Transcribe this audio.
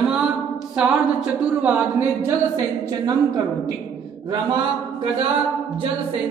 रमा सार्ध चतुर्वादने जल सेचनं करोति। रमा कदा जल।